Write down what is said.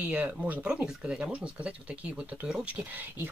Можно пробник заказать, а можно заказать вот такие вот татуировочки. Их